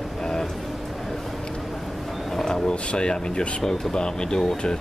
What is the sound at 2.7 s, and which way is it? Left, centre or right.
Speech, left.